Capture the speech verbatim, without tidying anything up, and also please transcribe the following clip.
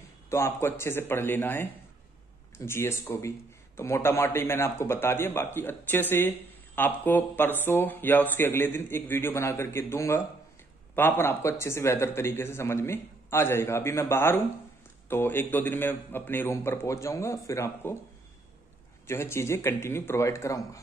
तो आपको अच्छे से पढ़ लेना है जीएस को भी। तो मोटा माटी मैंने आपको बता दिया, बाकी अच्छे से आपको परसों या उसके अगले दिन एक वीडियो बना करके दूंगा, वहां पर आपको अच्छे से बेहतर तरीके से समझ में आ जाएगा। अभी मैं बाहर हूं तो एक दो दिन में अपने रूम पर पहुंच जाऊंगा, फिर आपको जो है चीजें कंटिन्यू प्रोवाइड कराऊंगा।